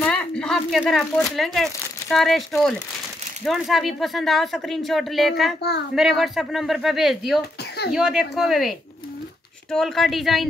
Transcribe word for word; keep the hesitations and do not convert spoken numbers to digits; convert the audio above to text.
आपके घर आप पहुंच लेंगे सारे स्टॉल। जोन सा भी पसंद आओ स्क्रीनशॉट लेकर मेरे व्हाट्सएप नंबर पर भेज दियो। यो देखो बेबे स्टॉल का डिजाइन।